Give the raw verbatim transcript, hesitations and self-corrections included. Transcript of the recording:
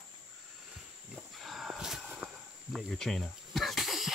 Get your chain out.